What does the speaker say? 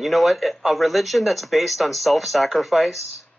You know what? A religion that's based on self-sacrifice.